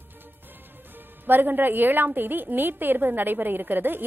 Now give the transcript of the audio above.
வருகின்ற 7ஆம் தேதி நீட் தேர்வு நடைபெற இருக்கிறது.